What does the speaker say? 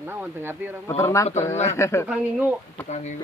Naon teu ngarti urang mah. Peternak. Peternak. Tukang ngingu. Tukang.